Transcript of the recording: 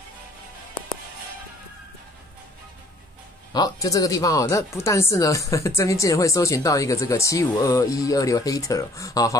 好，就这个地方哦。那不但是呢，这边竟然会搜寻到一个这个75221126 hater 啊，好。